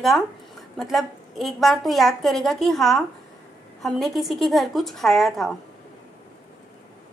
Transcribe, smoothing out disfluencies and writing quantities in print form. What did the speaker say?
मतलब एक बार तो याद करेगा कि हाँ, हमने किसी के घर कुछ खाया था।